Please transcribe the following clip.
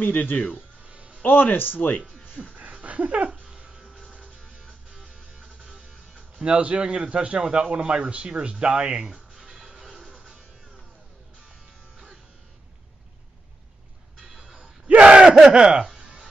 Me to do? Honestly. Now let's see if I can get a touchdown without one of my receivers dying. Yeah!